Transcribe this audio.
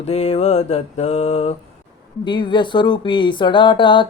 देव दत्त. दिव्य स्वरूपी सडाटा.